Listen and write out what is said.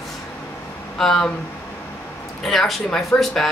And actually my first